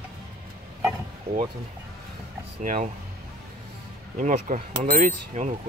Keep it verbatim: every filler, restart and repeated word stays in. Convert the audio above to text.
Вот он. Снял. Немножко надавить, и он выходит.